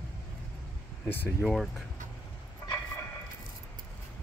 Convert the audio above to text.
It's a York.